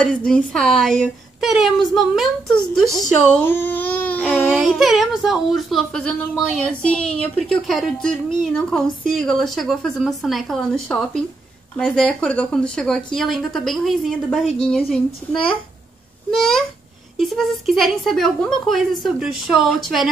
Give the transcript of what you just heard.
Do ensaio, teremos momentos do show. E teremos a Úrsula fazendo manhãzinha, porque eu quero dormir, não consigo. Ela chegou a fazer uma soneca lá no shopping, mas daí acordou quando chegou aqui. Ela ainda tá bem ruinzinha da barriguinha, gente, né? Né? E se vocês quiserem saber alguma coisa sobre o show, tiverem